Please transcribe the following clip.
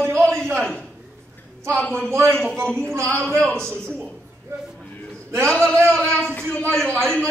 Olioli i ai, faamoemoe ua taunuu laau lea o le soifua. Le ala lea o le afifio mai o aiga.